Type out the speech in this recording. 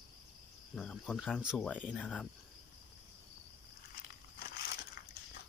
นะครับค่อนข้างสวยนะครับ